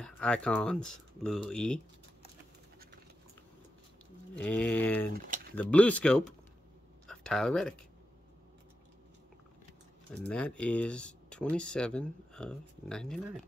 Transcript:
Icons, Little E. And the blue scope of Tyler Reddick. And that is 27 of 99.